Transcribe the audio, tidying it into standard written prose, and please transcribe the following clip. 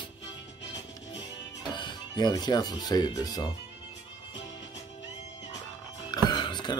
Yeah, the Catholics hated this song. It's kind